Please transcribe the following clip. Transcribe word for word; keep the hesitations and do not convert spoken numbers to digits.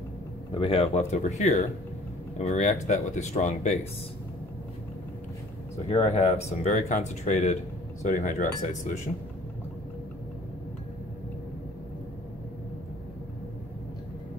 That we have left over here, and we react that with a strong base. So here I have some very concentrated sodium hydroxide solution.